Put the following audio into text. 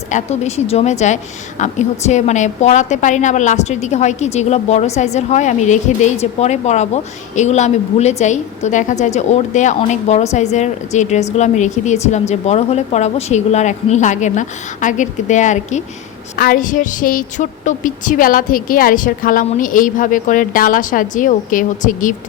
এত বেশি জমে যায়, আমি হচ্ছে মানে পরাতে পারি না। আবার লাস্টের দিকে হয় কি, যেগুলো বড় সাইজের হয় আমি রেখে দেই যে পরে পরাবো, এগুলো আমি ভুলে যাই। তো দেখা যায় যে ওর দেয়া অনেক বড় সাইজের যে ড্রেসগুলো আমি রেখে দিয়েছিলাম যে বড় হলে পরাবো, সেইগুলো আর এখন লাগে না, আগের দেয়া আর কি। আরিশের সেই ছোট্ট পিচ্ছি বেলা থেকে আরিশের খালামণি এইভাবে করে ডালা সাজিয়ে ওকে হচ্ছে গিফট।